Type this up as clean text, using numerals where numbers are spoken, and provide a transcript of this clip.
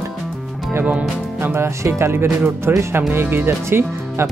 এবং আমরা সেই কালীবাড়ি রোড ধরে সামনে এগিয়ে যাচ্ছি।